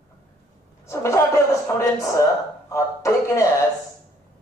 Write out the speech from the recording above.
So majority of the students are taken as